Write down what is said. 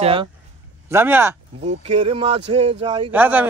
জামিয়া বুকের মাঝে জায়গা। হ্যাঁ।